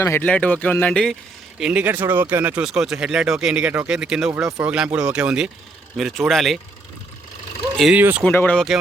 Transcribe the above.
Head light okay ఉందండి. Indicators కూడా okay ఉన్నా చూసుకోవచ్చు. Head light okay, indicator okay. కింద కూడా ఫోగ్ ల్యాంప్ కూడా ఓకే ఉంది, మీరు చూడాలి. ఇది చూసుకుంటే కూడా ఓకే.